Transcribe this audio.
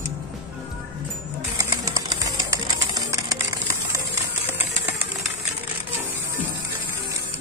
(no speech)